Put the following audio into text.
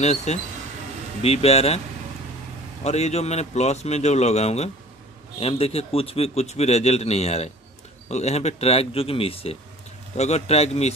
से बी पे आ रहा है। और ये जो मैंने प्लस में जो लगाऊंगा, यहाँ देखिए कुछ भी रिजल्ट नहीं आ रहा है। और यहाँ पे ट्रैक जो कि मिस है, तो अगर ट्रैक मिस।